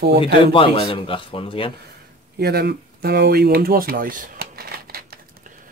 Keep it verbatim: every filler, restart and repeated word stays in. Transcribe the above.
We could do buy one of them glass ones again. Yeah, them, them O E ones was nice.